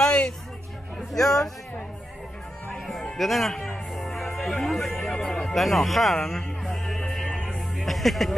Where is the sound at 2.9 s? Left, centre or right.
Centre.